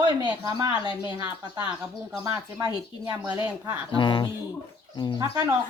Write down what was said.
ย แม่ขามาแล้ว แม่หาปลาตากระบุงกะมา สิมาเฮ็ดกินยามมื้อแลง ผ้าก็บ่มี พากันออก